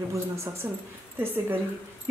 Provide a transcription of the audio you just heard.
बुझ्न सक्छन्। त्यसै गरी।